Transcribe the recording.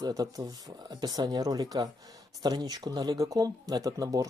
В описании ролика страничку на Lego.com на этот набор.